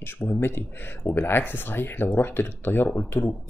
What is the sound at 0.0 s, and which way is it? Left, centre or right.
Speech, left.